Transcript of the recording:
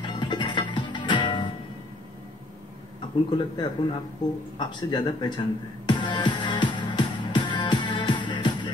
अपन को लगता है अपन आपको आपसे ज़्यादा पहचानता है।